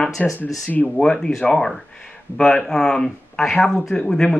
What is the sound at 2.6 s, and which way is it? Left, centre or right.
Speech, centre.